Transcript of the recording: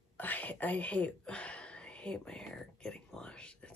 I hate my hair getting washed.